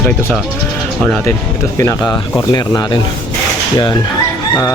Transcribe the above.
Ito sa ano natin, ito sa pinaka corner natin. Yan.